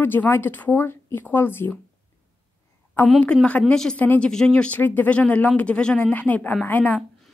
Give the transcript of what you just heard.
Divided 4 equals 0. أو ممكن ما خدناش السنة دي في junior 3 division ال long division ان إحنا يبقى معانا.